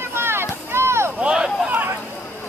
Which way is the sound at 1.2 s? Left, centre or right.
Centre.